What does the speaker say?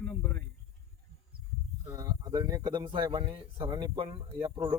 Number आहे. आदरणीय कदम साहेबांनी, सरांनी पण या प्रोडक्ट.